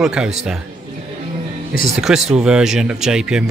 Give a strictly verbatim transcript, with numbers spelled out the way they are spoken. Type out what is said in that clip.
Coaster. This is the crystal version of J P M.